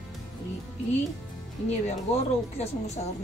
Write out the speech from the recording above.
Y nieve al gorro, quizás unos adornitos.